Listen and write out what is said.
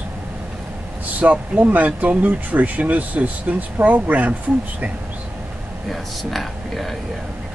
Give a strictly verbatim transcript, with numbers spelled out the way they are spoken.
Supplemental Nutrition Assistance Program, food stamps. Yeah, SNAP. Yeah, yeah.